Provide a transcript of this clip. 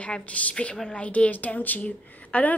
Have despicable ideas, don't you? I don't.